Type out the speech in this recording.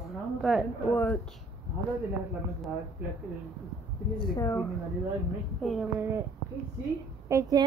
But look. Habla de la So, criminalidad en México. Wait a minute. Sí. Right there.